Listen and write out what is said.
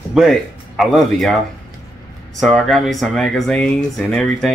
But I love it, y'all. So I got me some magazines and everything.